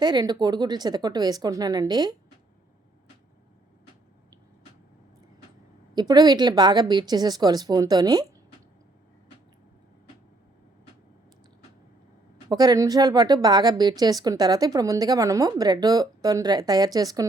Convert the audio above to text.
2 కోడిగుడ్లు చితకొట్టి వేసుకుంటున్నానండి. ఇప్పుడు వీటిని బాగా బీట్ చేసేసుకోవాలి స్పూన్తోని. ఒక 2 నిమిషాల పాటు బాగా బీట్ చేసుకున్న తర్వాత ఇప్పుడు ముందుగా మనము బ్రెడ్తో తయారు చేసుకున్న.